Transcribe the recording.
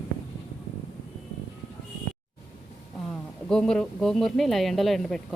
గోంగూరని ఇలా ఎండలో ఎండబెట్టుకోవాలి.